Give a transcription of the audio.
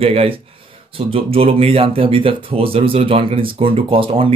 है गाइस। सो जो लोग नहीं जानते अभी तक तो वो जरूर जरूर ज्वाइन करें। It's going to cost only